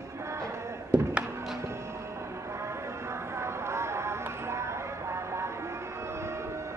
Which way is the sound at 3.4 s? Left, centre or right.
Right.